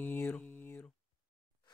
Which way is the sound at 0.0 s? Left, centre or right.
Left.